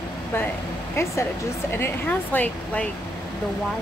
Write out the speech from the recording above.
But like I said, it just, and it has like the